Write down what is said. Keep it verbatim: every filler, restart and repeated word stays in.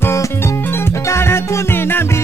Tarehe kumi na mbili.